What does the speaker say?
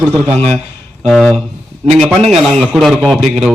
கொடுத்துருக்காங்க. நீங்க பண்ணுங்க, நாங்க கூட இருக்கோம் அப்படிங்கிற.